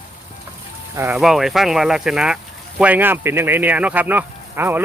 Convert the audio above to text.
เว้าให้ฟังว่าลักษณะควายงามเป็นยังไงเนี่ยเนาะครับเนาะเอา